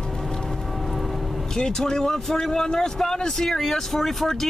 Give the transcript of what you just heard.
K2141 northbound is here, ES44D.